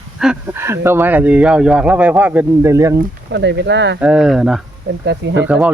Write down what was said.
ทำไมก็สิเว้าหยอกเราไปเพราะเป็นได้เรื่อง พอได้เวลา เออเนาะ เพิ่นก็สิให้ เพิ่นก็เว้า